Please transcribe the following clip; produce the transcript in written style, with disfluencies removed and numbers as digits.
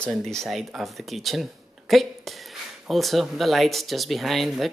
So in this side of the kitchen. Okay, also the lights just behind the